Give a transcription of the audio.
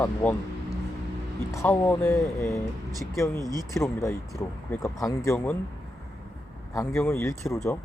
원. 이 타원의 직경이 2km입니다. 2km. 그러니까 반경은 1km죠.